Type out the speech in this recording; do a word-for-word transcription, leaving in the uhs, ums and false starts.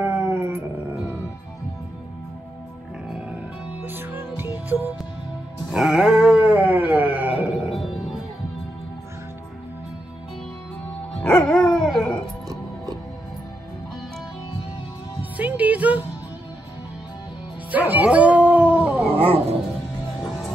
What's wrong, Diesel? Sing, Diesel. Sing, Diesel.